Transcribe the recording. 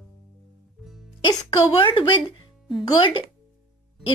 Is covered with good.